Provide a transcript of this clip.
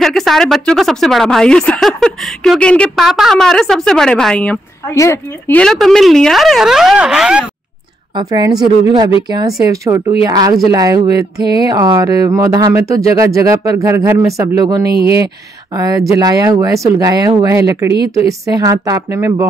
घर के सारे बच्चों का सबसे बड़ा भाई है सब, क्योंकि इनके पापा हमारे सबसे बड़े भाई हैं। ये लोग तो मिल नहीं यार। और फ्रेंड्स, ये रूबी भाभी के यहाँ सिर्फ छोटू ये आग जलाए हुए थे और मौदहा में तो जगह जगह पर घर घर में सब लोगों ने ये जलाया हुआ है, सुलगाया हुआ है लकड़ी, तो इससे हाथ तापने में।